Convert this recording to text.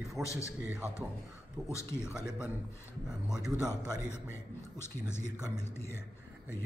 Forces के हाथों, तो उसकी ग़ालिबन मौजूदा तारीख़ में उसकी नज़ीर कम मिलती है।